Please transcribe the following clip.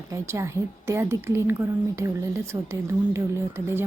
टाकायचे आहेत. ते आधी क्लीन करून मी ठेवलेलेच होते, धुवून ठेवले होते. त्याच्या.